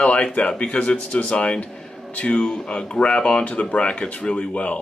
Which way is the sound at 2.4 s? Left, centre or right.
Centre.